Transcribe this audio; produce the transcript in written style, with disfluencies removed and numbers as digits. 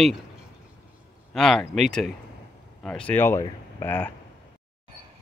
All right, me too. All right, see y'all later. Bye.